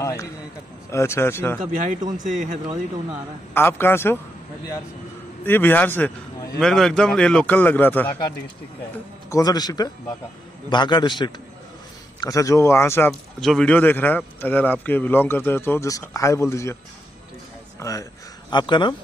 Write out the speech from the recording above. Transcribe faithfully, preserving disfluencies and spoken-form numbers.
अच्छा अच्छा। इनका बिहारी टोन से हैदराबादी टोन आ रहा है। आप कहाँ से हो? मैं बिहार से। ये बिहार से। मेरे को एकदम ये लोकल लग रहा था। बांका डिस्ट्रिक्ट है। कौन सा डिस्ट्रिक्ट है? बांका। बांका डिस्ट्रिक्ट। अच्छा, जो वहाँ से आप जो वीडियो देख रहा है, अगर आपके बिलोंग करते हैं तो जस्ट हाय बोल दीजिए। हाय। आपका नाम?